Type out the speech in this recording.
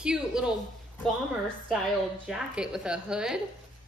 Cute little bomber style jacket with a hood.